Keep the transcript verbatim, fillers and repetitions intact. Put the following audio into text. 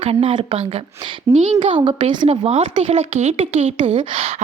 கண்ணாக இருப்பாங்க. நீங்கள் அவங்க பேசின வார்த்தைகளை கேட்டு கேட்டு.